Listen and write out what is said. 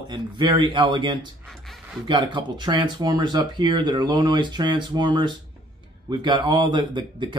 And very elegant. We've got a couple transformers up here that are low noise transformers. We've got all the